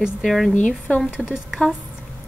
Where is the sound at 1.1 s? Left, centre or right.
Centre.